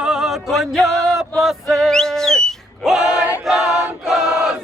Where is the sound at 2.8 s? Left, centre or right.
Centre.